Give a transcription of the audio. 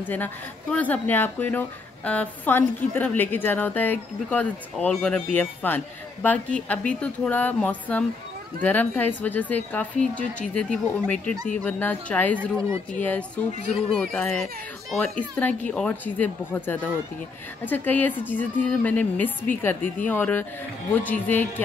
से ना थोड़ा सा अपने आप को फ़न की तरफ लेके जाना होता है, because it's all gonna be a fun। बाकी अभी तो थोड़ा मौसम गर्म था, इस वजह से काफ़ी जो चीज़ें थी वो ओमिटेड थी, वरना चाय ज़रूर होती है, सूप ज़रूर होता है और इस तरह की और चीज़ें बहुत ज़्यादा होती हैं। अच्छा, कई ऐसी चीज़ें थी जो मैंने मिस भी कर दी थी और वो चीज़ें क्या।